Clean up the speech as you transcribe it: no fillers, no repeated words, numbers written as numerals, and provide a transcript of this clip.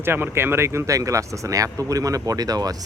আমার ক্যামেরায় কিন্তু অ্যাঙ্গেল আসতেছে না, এত পরিমাণে বডি দেওয়া আছে।